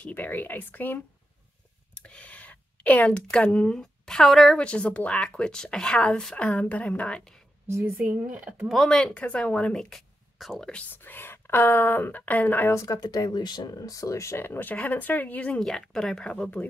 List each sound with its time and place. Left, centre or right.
0.0 s speech: left
2.0 s a sound: left
3.5 s speech: centre
4.6 s speech: centre
7.6 s a woman's voice: right
8.3 s speech: centre
8.6 s speech: centre
9.0 s speech: centre
10.8 s speech: left
12.7 s speech: left
14.4 s speech: left
15.6 s speech: centre